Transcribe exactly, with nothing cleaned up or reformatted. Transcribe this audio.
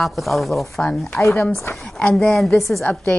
With all the little fun items. And then this is updated.